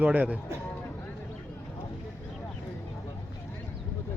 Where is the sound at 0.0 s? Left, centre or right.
Right.